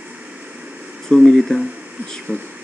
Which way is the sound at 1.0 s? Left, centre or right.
Centre.